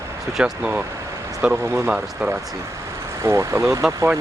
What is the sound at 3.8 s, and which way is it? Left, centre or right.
Speech, centre.